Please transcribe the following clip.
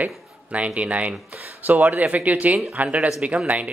Right? 99. So what is the effective change? 100 has become 99.